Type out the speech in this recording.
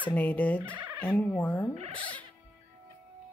Vaccinated and wormed.